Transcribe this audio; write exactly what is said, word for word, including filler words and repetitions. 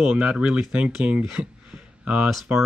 Not really thinking uh, as far